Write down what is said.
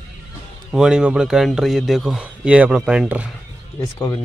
वणी में अपने कैंटर, ये देखो ये अपना पेंटर, इसको भी।